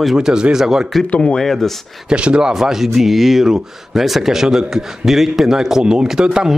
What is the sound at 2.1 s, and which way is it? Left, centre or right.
Speech, right.